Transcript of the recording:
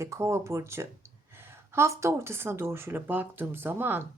Kova burcu. Hafta ortasına doğru şöyle baktığım zaman.